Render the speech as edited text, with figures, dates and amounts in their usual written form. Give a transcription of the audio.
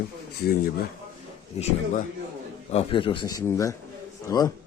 Sizin gibi. İnşallah. Afiyet olsun şimdiden. Tamam.